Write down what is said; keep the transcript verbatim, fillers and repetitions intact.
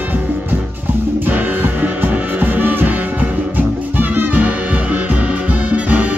(no speech)